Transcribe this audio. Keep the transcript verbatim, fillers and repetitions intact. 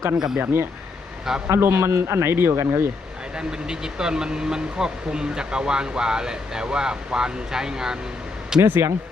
กันกับแบบนี้ ครับ อารมณ์มันอันไหนดีกว่ากันครับพี่ ไอ้ด้านเป็นดิจิตอลมันมันครอบคลุมจักรวาลกว่าแหละ แต่ว่าความใช้งาน เนื้อเสียง